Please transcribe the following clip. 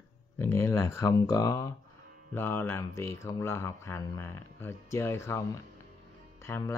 Có nghĩa là không có lo làm việc, không lo học hành mà lo chơi không, tham.